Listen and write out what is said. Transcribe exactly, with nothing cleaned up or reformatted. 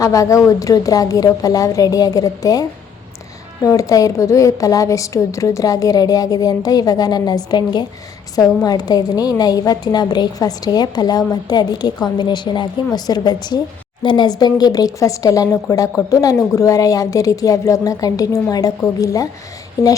ಆವಾಗ ಉದ್ರುದ್ರಾಗಿರೋ ಪಲಾವ್ ರೆಡಿಯಾಗಿರುತ್ತೆ. ನೋಡ್ತಾ ಇರ್ಬೋದು, ಈ ಪಲಾವ್ ಎಷ್ಟು ಉದ್ರುದ್ರಾಗಿ ರೆಡಿಯಾಗಿದೆ ಅಂತ. ಇವಾಗ ನನ್ನ ಹಸ್ಬೆಂಡ್ಗೆ ಸರ್ವ್ ಮಾಡ್ತಾ ಇದ್ದೀನಿ. ಇನ್ನು ಇವತ್ತಿನ ಬ್ರೇಕ್ಫಾಸ್ಟಿಗೆ ಪಲಾವ್ ಮತ್ತು ಅದಕ್ಕೆ ಕಾಂಬಿನೇಷನ್ ಆಗಿ ಮೊಸರು ಬಜ್ಜಿ. ನನ್ನ ಹಸ್ಬೆಂಡ್ಗೆ ಬ್ರೇಕ್ಫಾಸ್ಟ್ ಎಲ್ಲನೂ ಕೂಡ ಕೊಟ್ಟು ನಾನು ಗುರುವಾರ ಯಾವುದೇ ರೀತಿಯ ವ್ಲಾಗ್ನ ಕಂಟಿನ್ಯೂ ಮಾಡೋಕ್ಕೋಗಿಲ್ಲ. ಇನ್ನು.